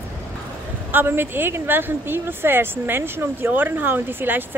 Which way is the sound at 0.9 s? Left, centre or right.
Right.